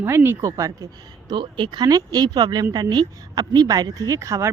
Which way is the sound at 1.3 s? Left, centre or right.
Right.